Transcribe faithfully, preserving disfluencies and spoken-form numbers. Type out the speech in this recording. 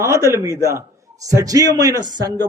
పునాదుల మీద సజీవమైన సంఘం.